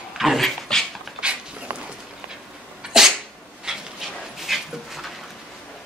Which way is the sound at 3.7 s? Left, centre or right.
Centre.